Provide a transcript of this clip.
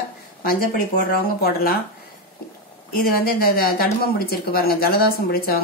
மஞ்சப்பொடி போடுறவங்க போடலாம். இது வந்து இந்த தடுமம் பிடிச்சிருக்கு பாருங்க, ஜலதோஷம் பிடிச்சவங்க.